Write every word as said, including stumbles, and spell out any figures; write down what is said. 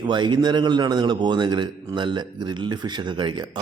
വൈകുന്നേരങ്ങളിലാണ് നിങ്ങൾ പോകുന്നതെങ്കിൽ നല്ല ഗ്രില്ല് ഫിഷൊക്കെ കഴിക്കാം.